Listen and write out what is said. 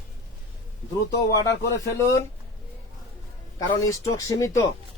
দ্রুত অর্ডার করে ফেলুন, কারণ স্টক সীমিত।